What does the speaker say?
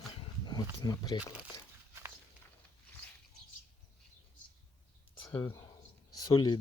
От, наприклад. Це солідно.